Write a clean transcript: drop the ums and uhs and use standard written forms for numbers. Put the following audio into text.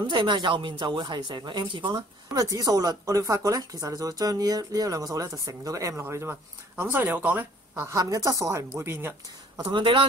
咁即係咩？右面就會係成個 m 次方啦。咁啊指數律，我哋發覺咧，其實你就會將呢一兩個數咧就乘咗個 m 落去啫嘛。咁所以嚟講咧，啊下面嘅質數係唔會變嘅。啊同樣地啦。